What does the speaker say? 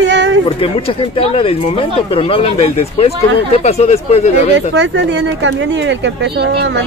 Porque mucha gente habla del momento, pero no hablan del después. ¿Qué pasó después de la venta? Después venía en el camión y el que empezó a mandar.